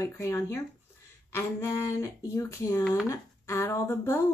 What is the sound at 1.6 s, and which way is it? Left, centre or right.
Speech, left.